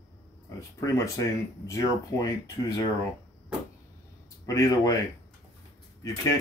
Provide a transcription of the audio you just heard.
It's pretty much saying 0.20. But either way, you can't